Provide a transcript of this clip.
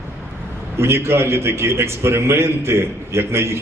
Унікальні такі експерименти, як на їхню.